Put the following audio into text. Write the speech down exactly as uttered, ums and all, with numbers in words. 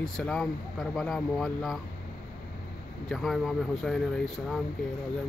सलाम करबला मुअल्ला, जहाँ इमाम हुसैन अलैहिस्सलाम के रोज़े।